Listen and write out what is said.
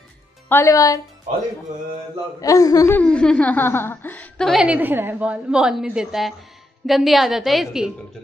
Oliver. Oliver तुम्हें नहीं दे रहा है बॉल, बॉल नहीं देता है, गंदी आदत है इसकी।